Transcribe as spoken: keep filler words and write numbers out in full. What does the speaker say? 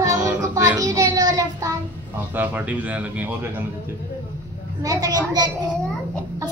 और पार्टी देने वाले अफ्तार अफ्तार पार्टी भी देने लगे हैं। और क्या कहना चाहते हो? मैं तो कहना।